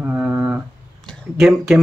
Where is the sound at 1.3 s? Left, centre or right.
Centre.